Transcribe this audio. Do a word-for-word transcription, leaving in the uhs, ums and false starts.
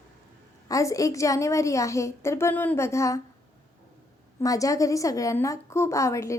आज एक जानेवारी आहे, तर बनवून बघा. माझ्या घरी सगळ्यांना खूप आवडले.